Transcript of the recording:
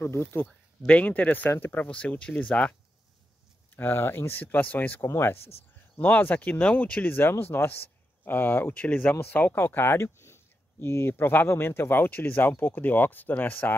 Produto bem interessante para você utilizar em situações como essas. Nós aqui não utilizamos, nós utilizamos só o calcário e provavelmente eu vou utilizar um pouco de óxido nessa